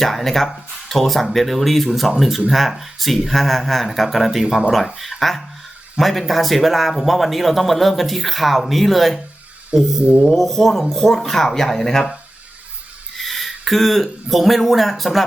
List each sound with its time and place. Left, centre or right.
0.0 s speech: centre
10.0 s a sound: right
10.2 s speech: centre
13.1 s speech: centre